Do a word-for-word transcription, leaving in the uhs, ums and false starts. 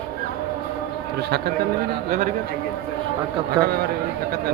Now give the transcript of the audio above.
তোর সাক্ষাৎকার নিবি না ব্যাপারীকে? সাক্ষাৎকার। ব্যাপারী সাক্ষাৎকার।